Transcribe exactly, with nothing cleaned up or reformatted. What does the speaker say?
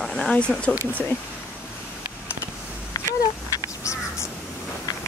Right now, he's not talking to me. Spider.